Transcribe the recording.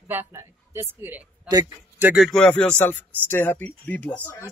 Weg nou. Dis korrek. Take good care of yourself. Stay happy. Be blessed.